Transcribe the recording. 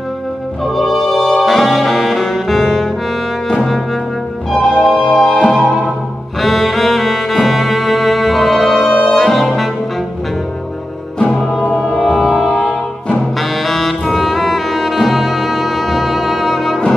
(no speech)